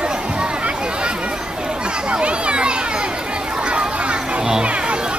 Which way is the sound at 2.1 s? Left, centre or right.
Right.